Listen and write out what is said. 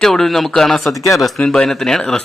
ഒടുവിൽ നമുക്ക് കാണാൻ സാധിക്കുക റസ്മിൻ ബായിനെ തന്നെയാണ്.